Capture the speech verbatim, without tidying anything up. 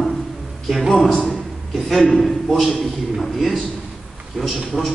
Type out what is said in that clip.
Και εγόμαστε και θέλουμε ως επιχειρηματίες και ως εκπρόσωποι.